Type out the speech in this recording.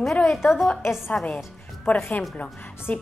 Primero de todo es saber, por ejemplo, si